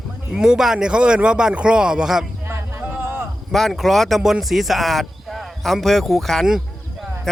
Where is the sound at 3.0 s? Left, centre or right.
Right.